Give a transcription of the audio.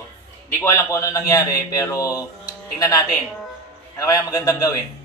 Hindi ko alam kung ano nangyari, pero tingnan natin. Ano kaya magandang gawin?